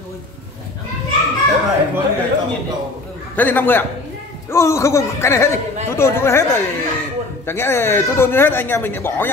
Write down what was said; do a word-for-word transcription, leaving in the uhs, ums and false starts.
Thế thì năm mươi à? Ừ, không không, cái này hết đi. Chú Tôn chú hết rồi. Chẳng nhẽ chú Tôn hết anh em mình lại bỏ nhá.